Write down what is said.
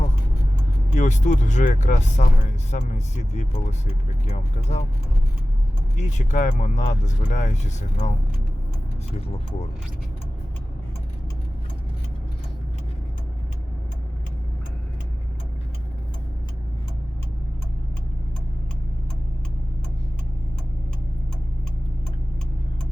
І ось тут вже якраз саме ці дві полоси, про які я вам казав. І чекаємо на дозволяючий сигнал світлофору.